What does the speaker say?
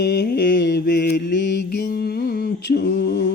వెలిగించు.